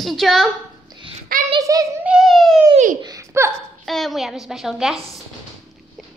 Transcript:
This is Joe, and this is me. But we have a special guest.